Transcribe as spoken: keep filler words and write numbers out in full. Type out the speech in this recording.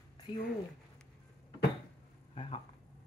哎呦，还好。